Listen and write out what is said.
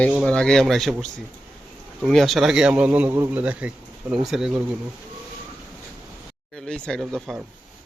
ওনার আগে আমরা এসে পড়ছি, তো উনি আসার আগে আমরা অন্যান্য গরুগুলো দেখাই, রমি স্যারের গরুগুলো। এই side of the farm.